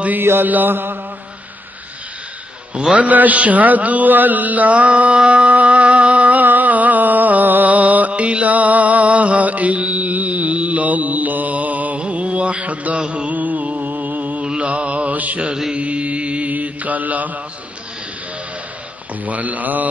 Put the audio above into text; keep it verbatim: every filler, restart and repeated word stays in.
له ونشهد أن لا إله إلا الله وحده لا شريك له ولا.